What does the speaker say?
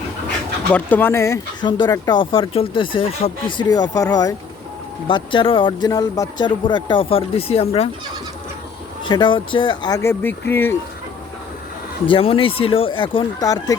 বর্তমানে সুন্দর একটা অফার চলতেছে, সব কিছুরই অফার হয়। বাচ্চারও অরিজিনাল বাচ্চার উপর একটা অফার দিছি আমরা। সেটা হচ্ছে আগে বিক্রি যেমনই ছিল, এখন তার থেকে।